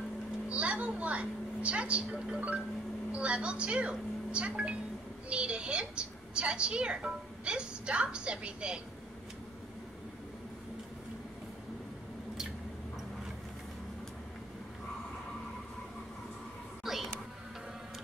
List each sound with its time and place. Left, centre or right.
0.5 s a woman's voice: right
2.1 s speech: centre
3.1 s a woman's voice: right
16.8 s a sound: centre